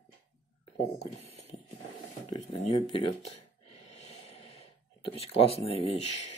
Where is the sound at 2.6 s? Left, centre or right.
Left.